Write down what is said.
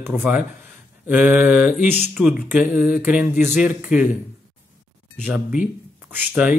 Provar. Isto tudo querendo dizer que já bebi, gostei.